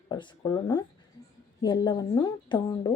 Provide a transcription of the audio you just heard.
ಪಡಿಸ್ಕೊಳ್ಳೋಣ. ಎಲ್ಲವನ್ನು ತಗೊಂಡು.